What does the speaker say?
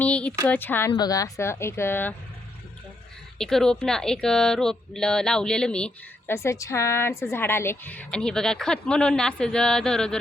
मी इतकं छान बघा असं एक एक रोप ना एक रोप लावलेलं मी, तसं छानसं झाड आले. आणि हे बघा खत म्हणून ना असं दररोज.